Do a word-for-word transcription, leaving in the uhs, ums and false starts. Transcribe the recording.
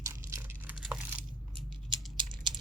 (no speech)